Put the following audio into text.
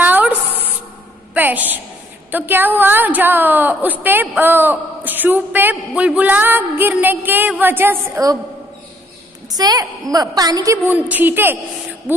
Loud splash. तो क्या हुआ, उस पे शू पे बुलबुला गिरने के वजह से पानी की बूंद, छींटे।